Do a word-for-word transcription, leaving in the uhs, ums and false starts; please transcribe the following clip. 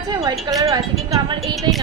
আছে, হোয়াইট কালারও আছে, কিন্তু আমার এইটাই।